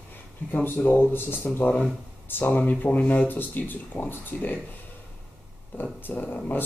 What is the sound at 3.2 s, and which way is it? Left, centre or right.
Speech, left.